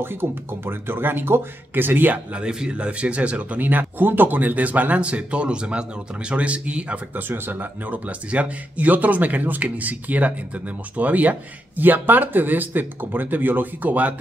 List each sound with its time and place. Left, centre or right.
0.0 s speech: right
2.3 s speech: right
7.2 s speech: right